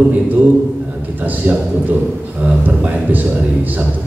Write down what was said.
Itu kita siap untuk bermain besok hari Sabtu.